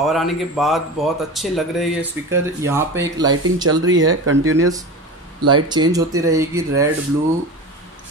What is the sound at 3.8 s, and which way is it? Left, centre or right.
Speech, right.